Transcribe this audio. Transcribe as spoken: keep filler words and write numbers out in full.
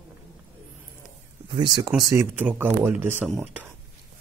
Vou ver se eu consigo trocar o óleo dessa moto.